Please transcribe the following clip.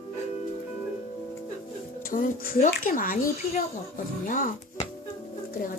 저는 그렇게 많이 필요가 없거든요. 그래가지고.